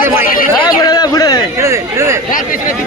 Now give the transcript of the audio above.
হ্যাঁ, ছেড়ে দে।